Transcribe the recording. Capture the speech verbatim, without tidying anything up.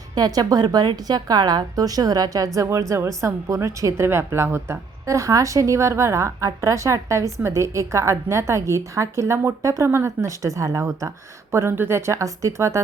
त्याच्या भरभराटीच्या काळात तो शहराच्या जवळजवळ संपूर्ण क्षेत्र व्यापला होता. तर हा शनिवारवाडा अठराशे अठ्ठावीसमध्ये एका अज्ञात आगीत हा किल्ला मोठ्या प्रमाणात नष्ट झाला होता, परंतु त्याच्या अस्तित्वात.